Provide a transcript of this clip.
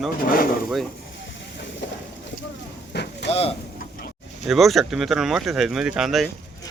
999 रुपये. हे बघू शकतो मित्रांनो, मोठ्या साईजमध्ये कांदा आहे.